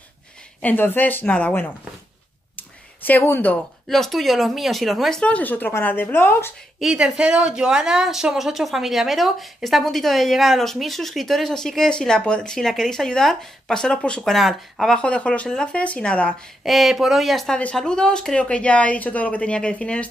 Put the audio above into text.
Entonces, nada, bueno. Segundo, Los tuyos, los míos y los nuestros, es otro canal de vlogs. Y tercero, Joana, Somos 8 Familia Mero, está a puntito de llegar a los 1000 suscriptores, así que si la queréis ayudar, pasaros por su canal. Abajo dejo los enlaces y nada. Por hoy ya está de saludos, creo que ya he dicho todo lo que tenía que decir en